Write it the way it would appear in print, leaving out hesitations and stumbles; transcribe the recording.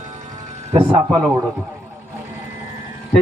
त्या सापाला ओढत होते.